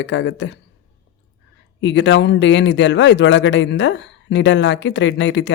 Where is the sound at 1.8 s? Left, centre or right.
Left.